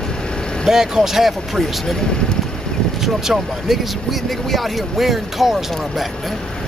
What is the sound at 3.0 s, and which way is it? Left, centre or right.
Speech, centre.